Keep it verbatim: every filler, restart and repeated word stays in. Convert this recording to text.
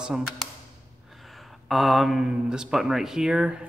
Awesome. Um, this button right here.